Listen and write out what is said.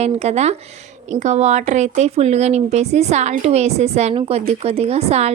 కదా, ఇంకా వాటర్ అయితే ఫుల్గా నింపేసి సాల్ట్ వేసేసాను కొద్ది కొద్దిగా. సాల్ట్.